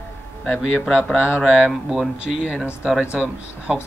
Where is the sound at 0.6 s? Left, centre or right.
Centre.